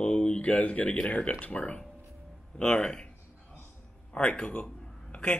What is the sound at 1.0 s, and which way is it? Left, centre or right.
Speech, left.